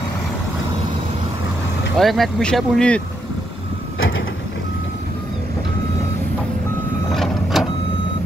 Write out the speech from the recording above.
Olha como é que o bicho é bonito.